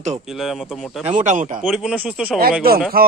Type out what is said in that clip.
পিলারের মতো মোটা। হ্যাঁ, মোটা মোটা, পরিপূর্ণ সুস্থ সবল ভাই গরুটা। একদম খাওয়া।